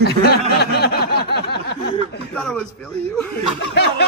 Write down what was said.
You thought I was feeling you?